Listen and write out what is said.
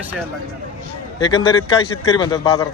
यायला लागले. एकंदरीत काय शेतकरी म्हणतात बाजारात?